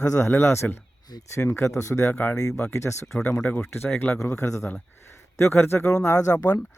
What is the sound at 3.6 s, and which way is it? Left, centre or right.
A man's voice, left.